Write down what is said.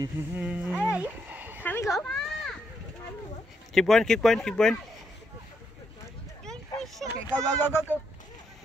Alright, can we go? Keep going, keep going, keep going. Okay, go, go, go, go, go.